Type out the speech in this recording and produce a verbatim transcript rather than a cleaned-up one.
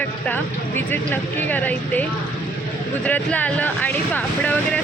शकता, विजिट नक्की करा इथे. गुजरातला आलं आणि फाफडा वगैरे.